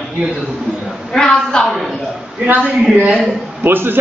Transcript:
因为这是不一样。因为它是造圆的，因为它是圆。不是。